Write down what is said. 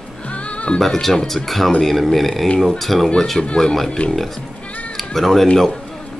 I'm about to jump into comedy in a minute. Ain't no telling what your boy might do next. But on that note,